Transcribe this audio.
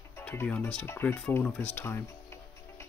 To be honest, a great phone of his time.